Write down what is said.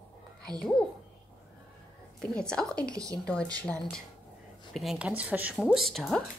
Hallo. Ich bin jetzt auch endlich in Deutschland. Ich bin ein ganz Verschmuster.